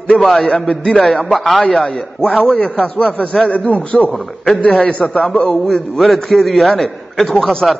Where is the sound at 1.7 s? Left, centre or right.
Centre.